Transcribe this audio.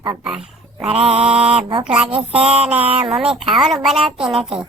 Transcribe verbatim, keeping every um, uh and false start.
પપ્પા, મારે ભૂખ લાગી છે ને મમ્મી ખાવાનું બનાવતી નથી.